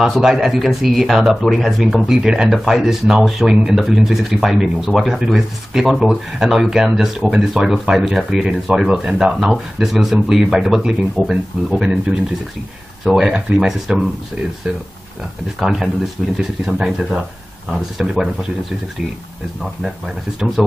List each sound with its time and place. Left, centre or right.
0.0 s speech: centre
11.8 s speech: centre
13.0 s speech: centre
15.6 s speech: centre
20.6 s speech: centre